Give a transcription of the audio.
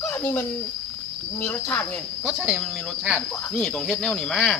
ก็นี่มันมีรสชาติไง ก็ใช่มันมีรสชาติ นี่ต้องเฮ็ดแนวนี้มา